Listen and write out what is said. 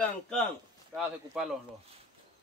Can. Vamos a ocupar los.